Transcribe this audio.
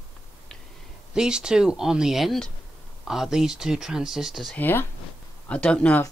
These two on the end are these two transistors here. I don't know if